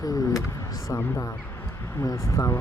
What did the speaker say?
ที่สามดาบ เมืองสตาว